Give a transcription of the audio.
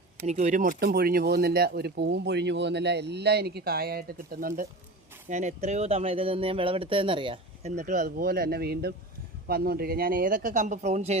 എനിക്ക് ഒരു മുട്ടും പൊഴിഞ്ഞു പോകുന്നില്ല, ഒരു പൂവും പൊഴിഞ്ഞു പോകുന്നില്ല, എല്ലാം എനിക്ക് കായായിട്ട് കിട്ടുന്നുണ്ട്. ഞാൻ എത്രയോ തവണ ഇതിൽ നിന്ന് ഞാൻ വിളവെടുത്തതെന്നറിയാം. എന്നിട്ടും അതുപോലെ തന്നെ വീണ്ടും വന്നുകൊണ്ടിരിക്കുക. ഞാൻ ഏതൊക്കെ കമ്പ് പ്രൂൺ ചെയ്ത്.